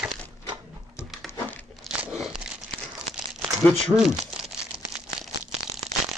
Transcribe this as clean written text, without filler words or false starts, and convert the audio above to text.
The truth.